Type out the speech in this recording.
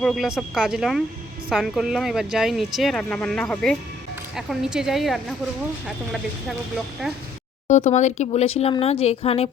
ওগুলো সব কাচলাম, স্নান করলাম, এবার যাই নিচে, রান্না বান্না হবে। এখন নিচে যাই, রান্না করবো, আর তোমরা দেখতে থাকো ব্লগটা। তো তোমাদেরকে বলেছিলাম না যে এখানে